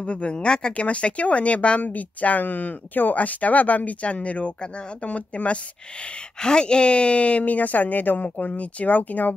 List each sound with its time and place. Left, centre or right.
0.0 s speech: left